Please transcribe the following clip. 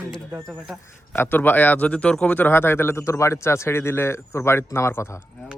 আর যদি তোর কবিতর হয়ে থাকে তাহলে তো তোর বাড়ির চা ছেড়ে দিলে তোর বাড়িতে নামার কথা।